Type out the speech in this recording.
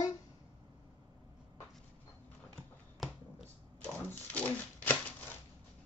Joonas Donskoi.